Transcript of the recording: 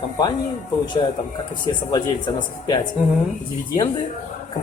Компании, получаю там, как и все совладельцы, у нас их 5, дивиденды.